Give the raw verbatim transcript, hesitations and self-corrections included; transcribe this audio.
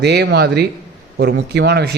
அதே மாதிரி ஒரு முக்கியமான விஷயம்.